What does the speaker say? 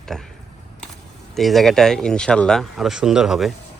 তো এই জায়গাটায় ইনশাল্লাহ আরও সুন্দর হবে।